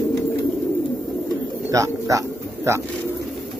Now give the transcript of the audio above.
تعا تعا تعا.